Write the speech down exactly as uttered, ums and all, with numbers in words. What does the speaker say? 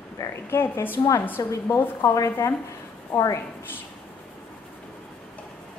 Very good, this one. So we both color them orange.